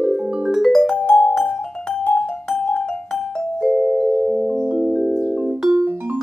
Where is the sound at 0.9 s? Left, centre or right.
Centre.